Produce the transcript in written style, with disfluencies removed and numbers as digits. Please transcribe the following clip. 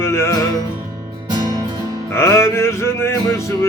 А між ними ж.